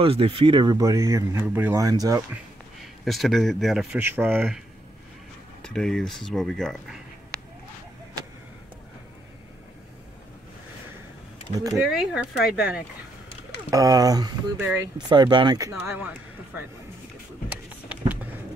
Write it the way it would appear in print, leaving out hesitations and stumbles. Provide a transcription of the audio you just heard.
As they feed everybody and everybody lines up. Yesterday they had a fish fry. Today this is what we got. Blueberry or fried bannock? Blueberry. Fried bannock. No, I want the fried one. You get blueberries.